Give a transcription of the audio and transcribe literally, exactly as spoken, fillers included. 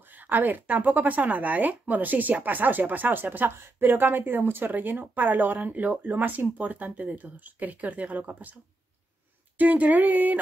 A ver, tampoco ha pasado nada, ¿eh? Bueno, sí, sí ha pasado, sí ha pasado, sí ha pasado. Pero que ha metido mucho relleno para lograr lo, lo más importante de todos. ¿Queréis que os diga lo que ha pasado? ¡Tin, tirirín!